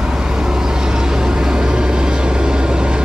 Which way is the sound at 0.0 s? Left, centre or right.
Centre.